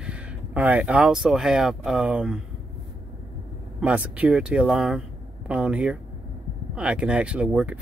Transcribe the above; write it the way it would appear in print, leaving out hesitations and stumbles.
All right, I also have my security alarm on here. I can actually work it.